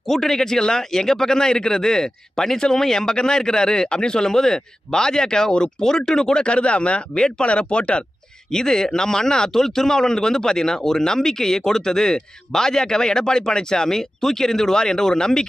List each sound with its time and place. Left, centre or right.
0.0 s speech: centre; by 8.0 s left
8.5 s speech: centre